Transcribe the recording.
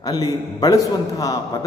ಅಲ್ಲಿ ಬಳಸುವಂತಹ ಪದ.